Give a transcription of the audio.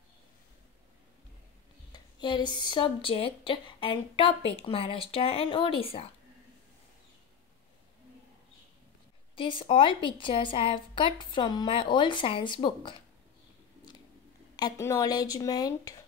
Here is subject and topic, Maharashtra and Odisha. These all pictures I have cut from my old science book. Acknowledgement.